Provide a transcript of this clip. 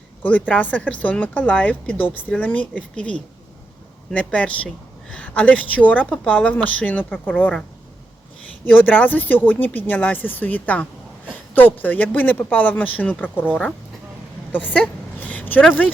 Коли траса Херсон-Миколаїв під обстрілами FPV. Не перший. Але вчора попала в машину прокурора. І одразу сьогодні піднялася суєта. Тобто, якби не попала в машину прокурора, то все. Вчора ввечері.